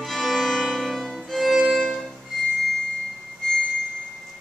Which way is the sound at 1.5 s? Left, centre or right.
Centre.